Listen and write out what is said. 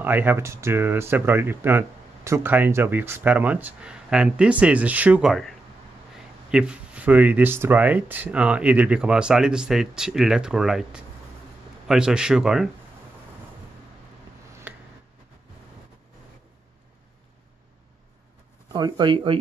I have to do several two kinds of experiments, and this is sugar. If we destroy it, it will become a solid state electrolyte. Also sugar.